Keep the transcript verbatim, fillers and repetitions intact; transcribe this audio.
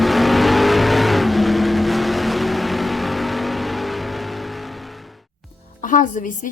Газові.